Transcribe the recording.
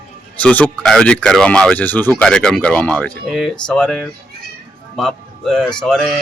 શું શું આયોજિત કરવામાં આવે છે? શું શું કાર્યક્રમ કરવામાં આવે છે? એ સવારે.